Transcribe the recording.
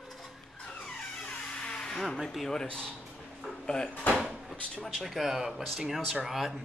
Oh, it might be Otis, but looks too much like a Westinghouse or Otten.